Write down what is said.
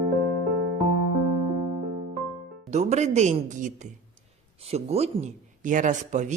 Добрий день, діти! Сьогодні я розповім.